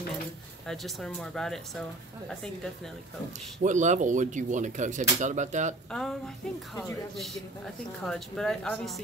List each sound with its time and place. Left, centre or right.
0.7 s a woman's voice: centre
3.6 s speech: right
5.9 s a woman's voice: centre